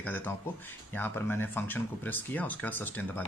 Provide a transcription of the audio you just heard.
दिखा देता हूँ आपको। यहाँ पर मैंने फंक्शन को प्रेस किया, उसके बाद सस्टेन दबा।